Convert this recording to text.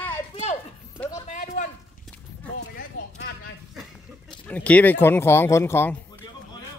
ไอ้เปรี้ยวเติมกาแฟด่วน บอกให้ของขาดไง ขี่ไปขนของขนของ